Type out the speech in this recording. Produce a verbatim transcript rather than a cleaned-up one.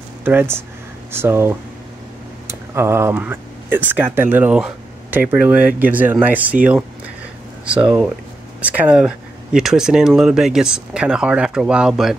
threads. So um, it's got that little taper to it, gives it a nice seal. So it's kind of, you twist it in a little bit, it gets kind of hard after a while, but.